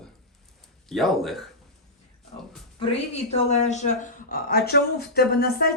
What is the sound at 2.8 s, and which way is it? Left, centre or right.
Speech, left.